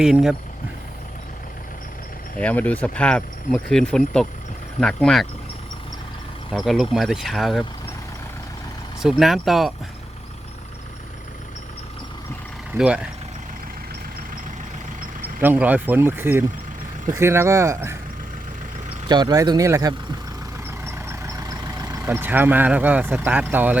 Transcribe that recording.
นครับ เดี๋ยวมาดูสภาพเมื่อคืนฝนตกหนักมาก เราก็ลุกมาแต่เช้าครับ สูบน้ำต่อ ด้วย ร่องรอยฝนเมื่อคืน เมื่อคืนเราก็ จอดไว้ตรงนี้แหละครับ ตอนเช้ามาแล้วก็สตาร์ทต่อเลย